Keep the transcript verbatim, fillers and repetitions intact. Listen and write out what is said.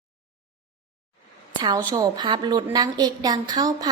เช้าโชว์ภาพหลุดนางเอกดังเข้า